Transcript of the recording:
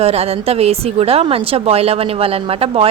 అదంతా వేసి కూడా మంచిగా బాయిల్ అవ్వనివ్వాలన్నమాట. బాయిల్.